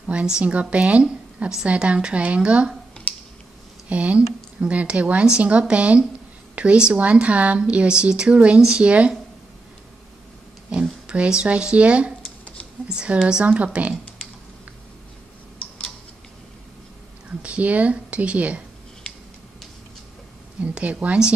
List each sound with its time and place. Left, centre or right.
0.1 s speech: right
3.9 s speech: right
10.7 s speech: right
17.4 s speech: right
20.6 s speech: right